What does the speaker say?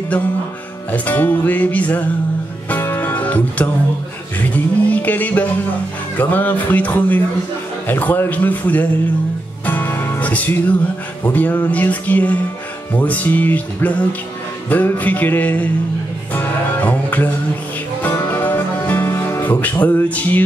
Dedans à se trouver bizarre. Tout le temps, je lui dis qu'elle est belle, comme un fruit trop mûr. Elle croit que je me fous d'elle. C'est sûr, faut bien dire ce qui est. Moi aussi je débloque depuis qu'elle est en cloque. Faut que je retire.